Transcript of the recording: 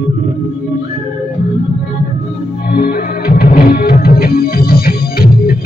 (no speech)